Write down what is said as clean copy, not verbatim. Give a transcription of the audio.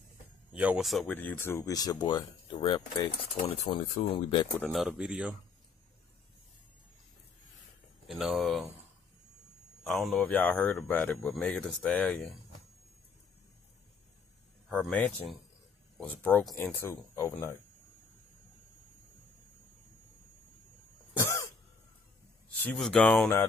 Yo, what's up with the YouTube? It's your boy, The Rap Facts 2022, and we back with another video. And I don't know if y'all heard about it, but Megan Thee Stallion, her mansion was broke into overnight. She was gone out.